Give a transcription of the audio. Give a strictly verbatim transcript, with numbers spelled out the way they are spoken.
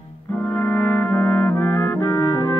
(no speech)